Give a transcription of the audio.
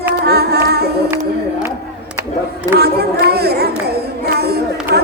ขอเพียงใกล้รักใดใดขอ